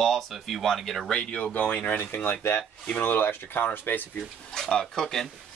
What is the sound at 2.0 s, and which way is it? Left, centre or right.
Speech, left.